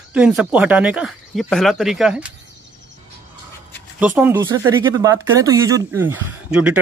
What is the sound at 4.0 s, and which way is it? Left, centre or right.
Speech, centre.